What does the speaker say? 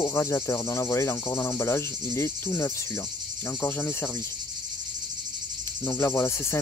Radiateur. Donc là voilà, il est encore dans l'emballage, il est tout neuf celui-là, il n'a encore jamais servi. Donc là voilà, c'est